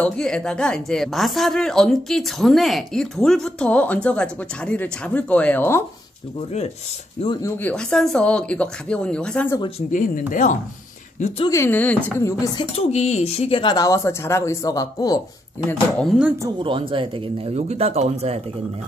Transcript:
여기에다가 이제 마사를 얹기 전에 이 돌부터 얹어가지고 자리를 잡을 거예요. 요거를 여기 화산석, 이거 가벼운 요 화산석을 준비했는데요. 이쪽에는 지금 여기 세 쪽이 시계가 나와서 자라고 있어갖고 얘네들 없는 쪽으로 얹어야 되겠네요. 여기다가 얹어야 되겠네요.